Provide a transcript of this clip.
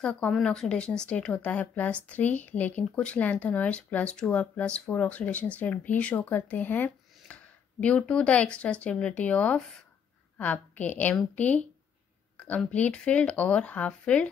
का common oxidation state होता है +3, लेकिन कुछ लैंथेनॉइड्स +2 और +4 ऑक्सीडेशन स्टेट भी शो करते हैं due to the extra stability of आपके empty, complete filled और हाफ फिल्ड।